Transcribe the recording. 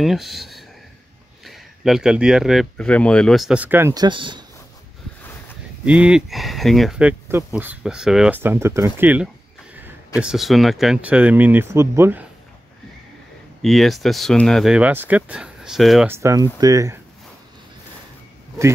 Años. La alcaldía remodeló estas canchas y en efecto pues se ve bastante tranquilo. Esta es una cancha de mini fútbol y esta es una de básquet. Se ve bastante.